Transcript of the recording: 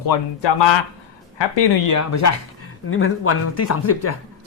คนจะมา Happy New Year ไม่ใช่ นี่มันวันที่ 30จะ